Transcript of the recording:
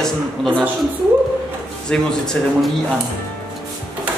Essen und danach sehen wir uns die Zeremonie an.